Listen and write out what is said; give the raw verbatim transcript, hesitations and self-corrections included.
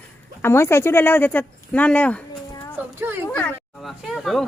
อาหมวยใส่ชุดได้แล้วเดี๋ยวจะนั่นแล้ว สมชื่อจริงๆ ชื่อ